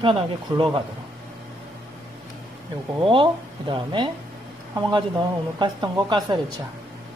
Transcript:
편하게 굴러가도록. 요거 그 다음에 한 가지 더 오늘 했던 거 casereccia.